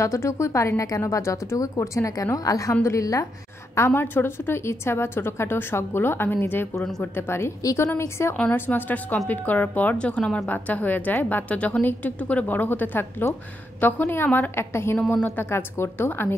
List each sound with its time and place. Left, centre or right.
0.0 s speech: left
0.8 s speech: left
2.3 s a woman's voice: left
2.8 s speech: left
3.7 s a woman's voice: left
8.5 s a woman's voice: left
10.1 s a woman's voice: centre
10.4 s a woman's voice: left
14.6 s a woman's voice: left